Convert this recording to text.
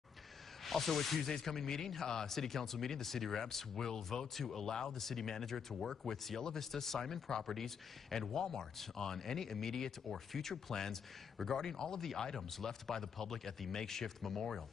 Also at Tuesday's coming meeting, City Council meeting, the city reps will vote to allow the city manager to work with Cielo Vista, Simon Properties, and Walmart on any immediate or future plans regarding all of the items left by the public at the makeshift memorial.